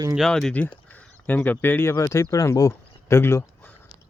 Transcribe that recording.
જવા દીધી, કેમ કે પેઢી પર થઈ પડે ને બહુ ઢગલો.